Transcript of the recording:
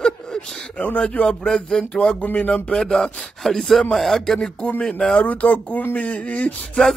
Na unajua president wangu mimi nampenda, alisema yake ni 10 na ya Ruto 10. Sasa.